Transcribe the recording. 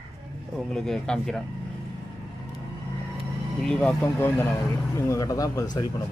உங்களுக்கு காமிக்கிறேன். வில்லிவாக்கம் கோவிந்தன் அவர்கள் இவங்க கிட்ட தான் இப்போ சரி பண்ண.